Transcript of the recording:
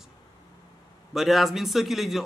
But it has been circulating.